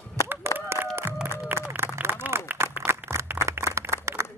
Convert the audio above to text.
Bravo.